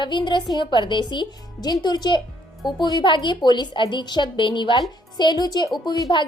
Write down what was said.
रवींद्र सिंह परदेशी, जिंतूरचे उपविभागीय पोलीस अधीक्षक बेनीवाल, सेलूचे उपविभागीय.